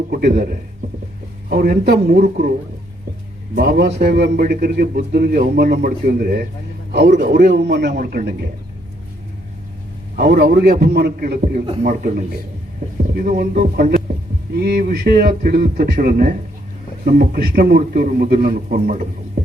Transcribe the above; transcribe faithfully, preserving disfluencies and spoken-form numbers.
ಕೊಟ್ಟಿದ್ದಾರೆ. ಅವ್ರು ಎಂಥ ಮೂರ್ಖರು! ಬಾಬಾ ಸಾಹೇಬ್ ಅಂಬೇಡ್ಕರ್ಗೆ, ಬುದ್ಧನಿಗೆ ಅವಮಾನ ಮಾಡ್ತೀವಿ ಅಂದರೆ ಅವ್ರಿಗೆ ಅವರೇ ಅವಮಾನ ಮಾಡ್ಕೊಂಡಂಗೆ, ಅವ್ರು ಅವ್ರಿಗೆ ಅಪಮಾನ ಕೇಳಕ್ಕೆ ಮಾಡ್ಕೊಂಡಂಗೆ. ಇದು ಒಂದು ಖಂಡ. ಈ ವಿಷಯ ತಿಳಿದ ತಕ್ಷಣವೇ ನಮ್ಮ ಕೃಷ್ಣಮೂರ್ತಿಯವರು ಮೊದಲು ನನಗೆ ಫೋನ್ ಮಾಡಿದ್ರು.